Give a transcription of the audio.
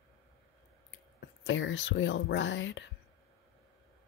Ferris wheel ride.